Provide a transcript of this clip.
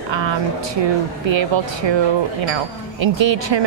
To be able to, engage him.